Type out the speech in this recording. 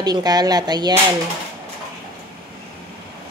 Kalat. Ayan.